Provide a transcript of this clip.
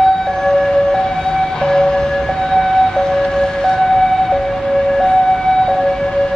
(no speech)